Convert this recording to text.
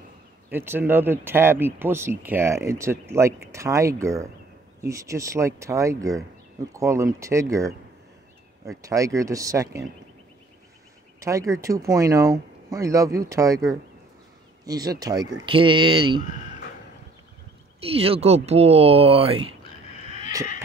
It's another tabby pussycat. It's like Tiger. He's just like Tiger. We call him Tigger or Tiger the Second. Tiger 2.0. I love you, Tiger. He's a tiger kitty. He's a good boy.